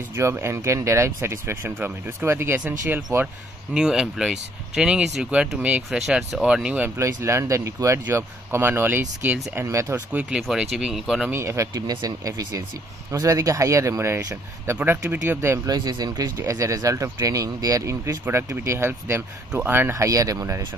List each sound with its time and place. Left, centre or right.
0.1 s speech: right
3.1 s speech: right
3.7 s speech: centre
5.9 s speech: centre
6.4 s speech: centre
7.2 s speech: right
9.7 s speech: right
10.4 s speech: centre
11.3 s speech: right
11.7 s speech: right
15.6 s speech: right
16.3 s speech: right
19.9 s speech: right